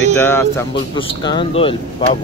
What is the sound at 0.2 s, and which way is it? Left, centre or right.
Speech, centre.